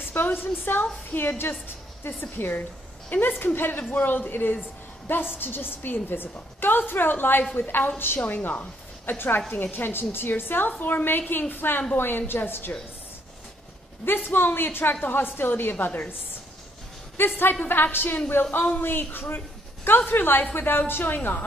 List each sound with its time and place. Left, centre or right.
0.1 s a woman's voice: left
2.3 s a woman's voice: left
14.0 s a woman's voice: left
17.2 s a woman's voice: left